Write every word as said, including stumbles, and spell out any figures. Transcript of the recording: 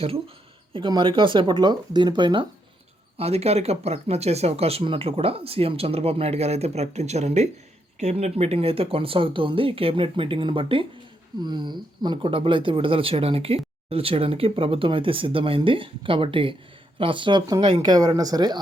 ఇక మరి కాసేపట్లో దీనిపైన అధికారిక ప్రకటన చేసే అవకాశం ఉన్నట్లు కూడా సీఎం చంద్రబాబు నాయుడు గారు అయితే ప్రకటించారండి. కేబినెట్ మీటింగ్ అయితే కొనసాగుతోంది. ఈ కేబినెట్ మీటింగ్ని బట్టి మనకు డబ్బులు అయితే విడుదల చేయడానికి విడుదల చేయడానికి ప్రభుత్వం అయితే సిద్ధమైంది. కాబట్టి రాష్ట్ర వ్యాప్తంగా ఇంకా ఎవరైనా సరే.